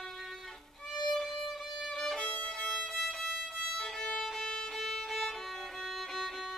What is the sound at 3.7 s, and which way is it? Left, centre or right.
Violin, left.